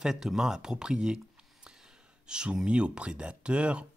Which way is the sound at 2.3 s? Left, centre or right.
Centre.